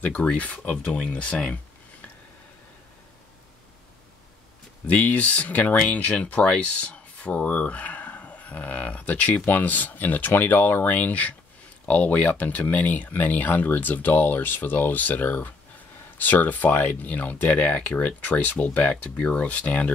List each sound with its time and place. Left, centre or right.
0.0 s speech: left
4.8 s speech: left